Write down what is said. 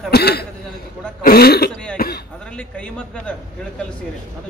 ಕರ್ನಾಟಕದ ಜನತೆ ಕೂಡ ಕಂಪಲ್ಸರಿಯಾಗಿ ಅದರಲ್ಲಿ ಕೈಮಗ್ಗದ ಇಳಕಲ್ ಸೀರೆ ಅದು.